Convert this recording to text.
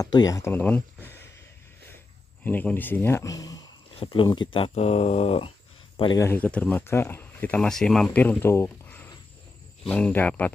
Ya teman-teman, ini kondisinya. Sebelum kita balik lagi ke dermaga, kita masih mampir untuk mendapat.